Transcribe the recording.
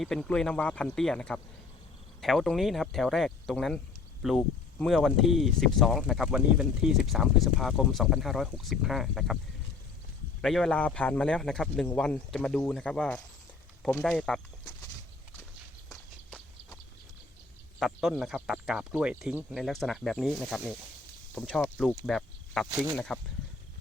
นี่เป็นกล้วยน้ำว้าพันเตี้ยนะครับ แถวตรงนี้นะครับ แถวแรกตรงนั้นปลูกเมื่อวันที่ 12 นะครับ วันนี้วันที่ 13 พฤษภาคม 2565 นะครับ ระยะเวลาผ่านมาแล้วนะครับ 1 วันจะมาดูนะครับว่า ผมได้ตัด ต้นนะครับ ตัดกาบกล้วยทิ้งในลักษณะแบบนี้นะครับนี่ ผมชอบปลูกแบบตัดทิ้งนะครับ